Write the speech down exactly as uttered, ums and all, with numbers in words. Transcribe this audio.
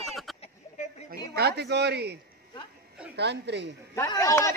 Category. Country.